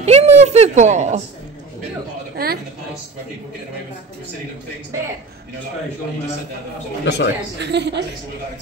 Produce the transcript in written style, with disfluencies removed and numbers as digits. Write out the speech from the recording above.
Immovable. Huh? Oh, sorry.